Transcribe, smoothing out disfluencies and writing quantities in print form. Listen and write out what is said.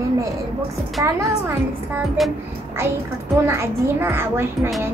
نعمل ال box بتاعنا، وهنستخدم اي كرتونة قديمة أو إحنا يعني.